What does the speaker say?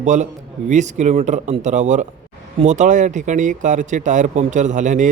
तब्बल 20 किलोमीटर अंतरावर मोताळा या ठिकाणी कारचे टायर पंक्चर झाल्याने.